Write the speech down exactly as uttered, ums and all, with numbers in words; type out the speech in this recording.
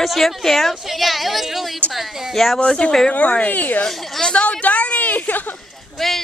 First year of camp? Yeah, it was really fun. Yeah, what was your favorite part? So dirty! When